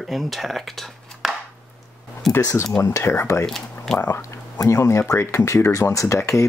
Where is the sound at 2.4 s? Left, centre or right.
Left.